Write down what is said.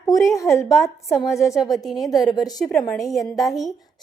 पुरे हलबा समाजाच्या वतीने दरवर्षीप्रमाणे यंदाही.